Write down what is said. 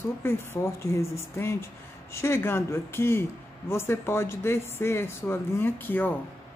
Super forte e resistente. Chegando aqui, você pode descer a sua linha aqui, ó.